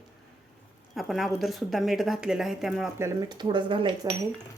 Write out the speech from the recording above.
आपण अगोदरसुद्धा मीठ घातलेलं आहे, त्यामुळे आपल्याला मीठ थोडंच घालायचं आहे.